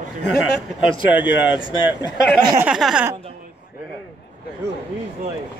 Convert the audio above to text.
I was trying to get on Snap. Dude, he's like.